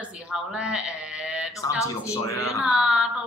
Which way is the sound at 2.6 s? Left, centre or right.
Centre.